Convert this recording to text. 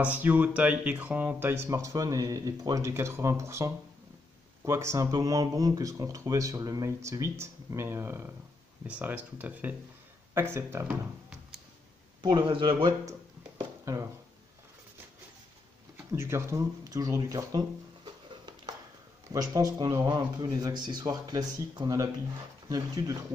Ratio taille écran, taille smartphone est proche des 80%. Quoique c'est un peu moins bon que ce qu'on retrouvait sur le Mate 8, mais ça reste tout à fait acceptable. Pour le reste de la boîte, alors, du carton, toujours du carton. Moi, je pense qu'on aura un peu les accessoires classiques qu'on a l'habitude de trouver.